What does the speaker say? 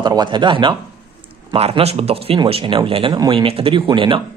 Droite هذا هنا ما عرفناش بالضبط فين، واش هنا ولا لا، المهم يقدر يكون هنا.